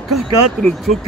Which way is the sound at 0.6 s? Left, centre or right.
Left.